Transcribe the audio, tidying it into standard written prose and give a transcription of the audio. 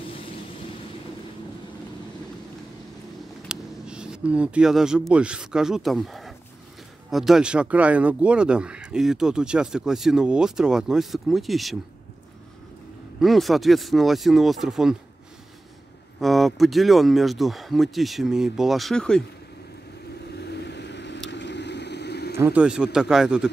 Ну, вот я даже больше скажу, там дальше окраина города, и тот участок Лосиного острова относится к Мытищам. Ну, соответственно, Лосиный остров, он поделен между Мытищами и Балашихой. Ну, то есть вот такая тут.